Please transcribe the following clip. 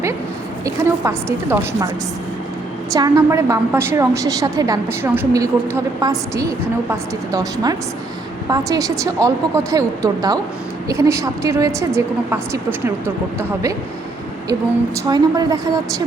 এখানেও 5টিতে 10 মার্কস। 4 নম্বরে বাম পাশের অংশের সাথে ডান পাশের অংশ মিল করতে হবে 5টি, এখানেও 5টিতে 10 মার্কস। 5-এ এসেছে অল্প কথায় উত্তর দাও, এখানে 7টি রয়েছে, যে কোনো 5টি প্রশ্নের উত্তর করতে হবে। এবং 6 নম্বরে দেখা যাচ্ছে।